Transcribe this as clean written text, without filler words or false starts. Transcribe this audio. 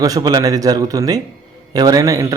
Negotiable అనేది జరుగుతుంది. ఎవరైనా.